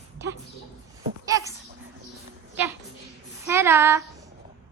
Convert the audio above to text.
Gel. Gel kızım. Gel. Hera.